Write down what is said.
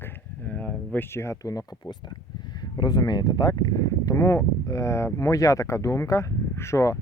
Вищий гатунок капуста. Розумієте, так? Тому моя така думка, що